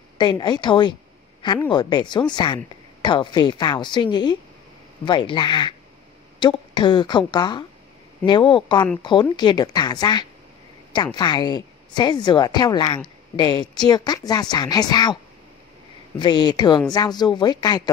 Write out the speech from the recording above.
Tên ấy thôi. Hắn ngồi bệt xuống sàn, thở phì phào suy nghĩ. Vậy là Trúc Thư không có. Nếu con khốn kia được thả ra, chẳng phải sẽ dựa theo làng để chia cắt gia sản hay sao? Vì thường giao du với Cai.